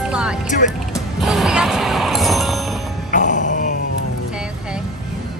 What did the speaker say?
Slot here. Do it. Ooh, we got two. Oh. Okay, okay.